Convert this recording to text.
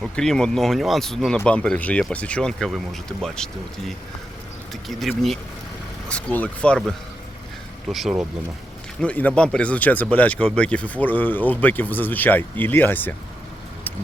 Окрім одного нюансу, ну, на бампері вже є посічонка, ви можете бачити. От її такі дрібні сколик фарби, то що роблено. Ну і на бампері зазвичай це болячка аутбеків зазвичай і Легасі.